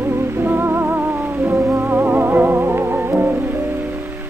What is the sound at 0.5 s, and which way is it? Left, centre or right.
Music, right.